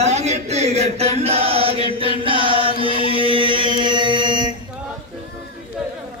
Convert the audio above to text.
കെട്ട് കെട്ടണ്ട കെട്ടണ്ട.